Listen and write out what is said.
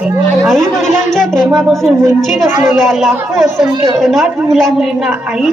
आई वडिलांच्या प्रेमापासून वंचित असलेल्या लाखो असंख्य अनाथ मुला मुलींना आई.